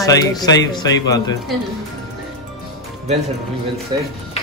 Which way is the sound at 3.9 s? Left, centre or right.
Centre.